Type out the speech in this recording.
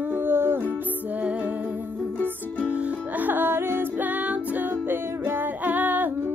Obsessed. My heart is bound to be right out.